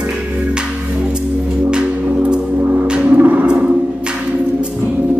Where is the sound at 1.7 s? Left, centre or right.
Centre.